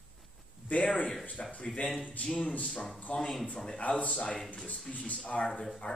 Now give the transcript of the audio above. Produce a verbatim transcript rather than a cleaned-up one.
Barriers that prevent genes from coming from the outside into a species are there are.